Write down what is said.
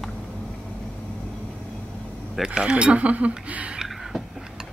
Der Karte, gell?